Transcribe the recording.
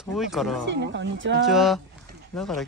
遠いから。こんにちは。こんにちは。だから。